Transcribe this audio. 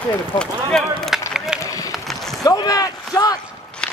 Go, Matt! Shot!